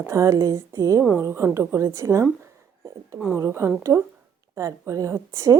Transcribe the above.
মাথা লেজ দিয়ে মুড়োঘণ্ট করেছিলাম, মুড়োঘণ্ট। তারপরে হচ্ছে।